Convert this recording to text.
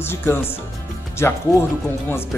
De câncer. De acordo com algumas